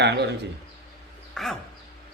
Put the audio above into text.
ลางโลดจังซี่ อ้าว